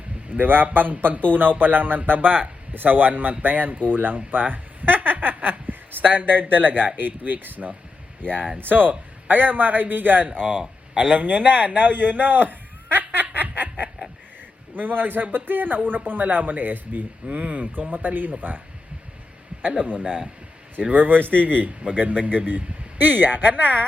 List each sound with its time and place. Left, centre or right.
0.3 s a man's voice: right
10.3 s a man's voice: right
13.1 s a sound: right
14.8 s a man's voice: right
19.7 s a man's voice: right